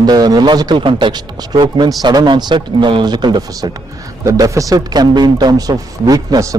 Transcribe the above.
In the neurological context, stroke means sudden onset neurological deficit. The deficit can be in terms of weakness.